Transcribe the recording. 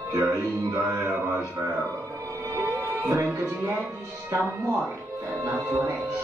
Que ainda é a mais bela. Branca de Neve está morta na floresta.